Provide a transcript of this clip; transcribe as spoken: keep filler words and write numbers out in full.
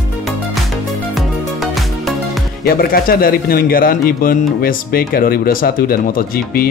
Ya, berkaca dari penyelenggaraan event W S B K dua ribu dua puluh satu dan MotoGP.